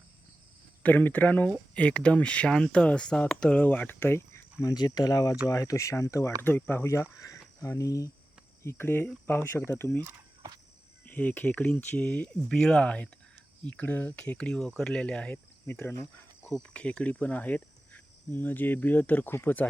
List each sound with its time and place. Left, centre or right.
0.8 s speech: left
4.6 s speech: left
5.5 s speech: left
6.4 s speech: left
6.8 s speech: left
7.3 s speech: left
8.6 s speech: left
11.0 s speech: left
16.6 s speech: centre; by 19.6 s left